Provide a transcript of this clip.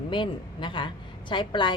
เม่นนะคะ ใช้ปลาย